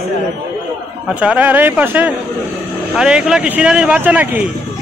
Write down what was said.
আচ্ছা, আরে আরে এই পাশে, আরে এগুলা কি সিরাজির বাচ্চা নাকি?